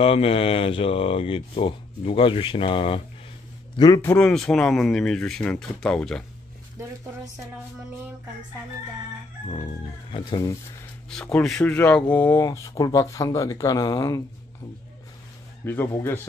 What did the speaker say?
다음에 저기 또 누가 주시나, 늘푸른 소나무님이 주시는 2000. 늘푸른 소나무님 감사합니다. 하여튼 school shoes하고 school bag 산다니까는 믿어보겠어요.